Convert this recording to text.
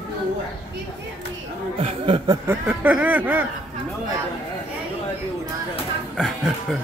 No, I don't. I have no idea what you're talking about.